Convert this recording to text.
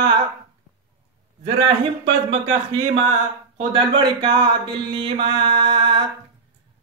زه رحیم په ځمکه ښیمه، خو د لوړې قابل نیمه.